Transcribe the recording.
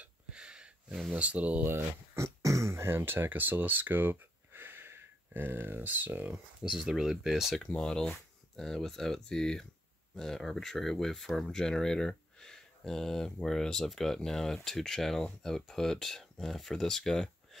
And this little Hantek oscilloscope. So this is the really basic model without the arbitrary waveform generator, whereas I've got now a two-channel output for this guy.